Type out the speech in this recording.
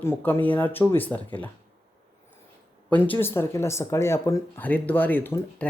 मुक्कामी येणार 24 तारखेला. 25 तारखेला सकाळी आपण हरिद्वार येथून.